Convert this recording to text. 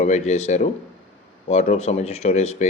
Provide చేశారు. Wardrobe సంబంధించిన storage space.